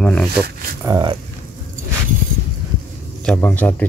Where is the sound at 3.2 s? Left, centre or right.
Centre.